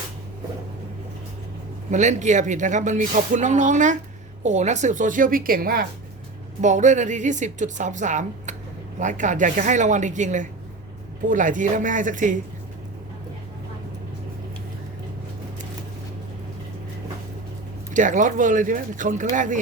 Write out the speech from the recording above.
มันเล่นเกียร์ผิดนะครับ มันมีขอบคุณน้องๆนะ โอ้โหนักสืบโซเชียลพี่เก่งมาก บอกด้วยนาทีที่ 10.33รายการอยากจะให้รางวัลจริงๆเลย พูดหลายทีแล้วไม่ให้สักที แจก Lost World เลยใช่ไหมคนแรกที่